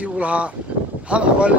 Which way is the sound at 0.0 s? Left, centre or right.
Right.